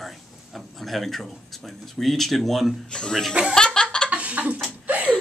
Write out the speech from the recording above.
I'm having trouble explaining this. We each did one original.